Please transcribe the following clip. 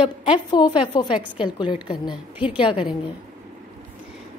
जब f of f of x calculate करना है, फिर क्या करेंगे?